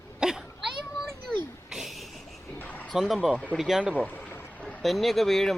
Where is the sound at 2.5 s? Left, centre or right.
Left.